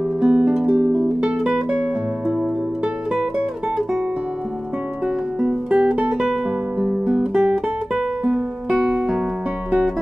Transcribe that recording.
(no speech)